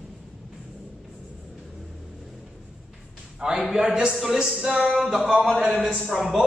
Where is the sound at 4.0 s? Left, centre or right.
Centre.